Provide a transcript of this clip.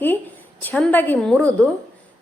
ಚೆಂದಾಗಿ ಮುರಿದು.